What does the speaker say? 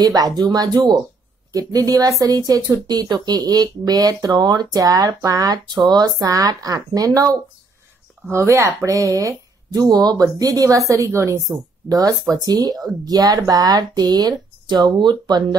એ બાજુમાં જુઓ, કેટલી દિવાસળી છે છૂટી? તો કે 1, 2, 3, 4, 5, 6, 7, 8 ને 9. હવે આપણે જુઓ, બધી દિવાસળી ગણીશું. 10 પછી 11, 12, 13, 14, 15.